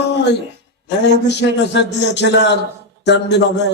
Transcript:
এই বিশ্বের কাছে দিয়েছিলেন, তেমনি ভাবে।